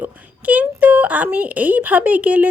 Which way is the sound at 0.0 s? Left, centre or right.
Centre.